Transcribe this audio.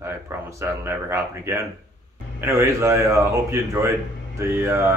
I promise that'll never happen again. Anyways, I hope you enjoyed the